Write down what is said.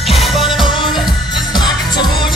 Keep on moving, just like I told.